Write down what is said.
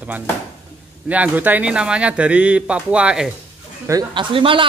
Teman. Ini anggota ini namanya dari Papua, dari asli mana?